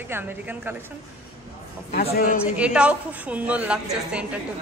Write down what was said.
American collection, এটাও খুব সুন্দর লাগছে সেন্টার।